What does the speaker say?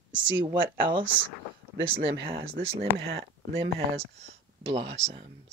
See what else this limb has. This limb has blossoms.